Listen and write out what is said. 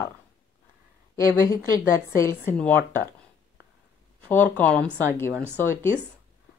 A vehicle that sails in water. Four columns are given. So it is